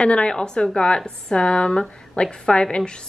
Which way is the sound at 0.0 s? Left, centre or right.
Centre.